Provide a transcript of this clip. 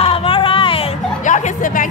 All right. Y'all can sit back.